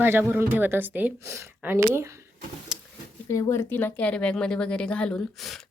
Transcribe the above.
भाज्या भरून ठेवत असते आणि इकडे वरती ना कॅरी बॅगमध्ये वगैरे घालून.